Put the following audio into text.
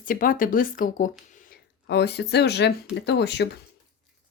Стібати блискавку. А ось це вже для того, щоб.